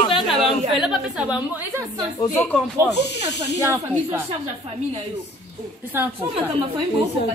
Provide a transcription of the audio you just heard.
Bayaka baenveloppe, bapesa bango, eza sens te. Ozo comprendre. Okufi na famille na famille, zo charge ya famille na yo. So makambo ya famille bokokoka.